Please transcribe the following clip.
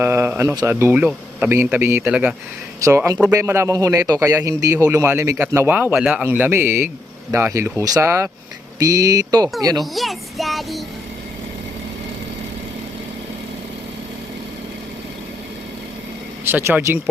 Ano, sa dulo. Tabingin-tabingi talaga. So, ang problema lamang ho na ito, kaya hindi ho lumalamig at nawawala ang lamig dahil ho sa pito. Yan oh. Yes, Daddy. Sa charging.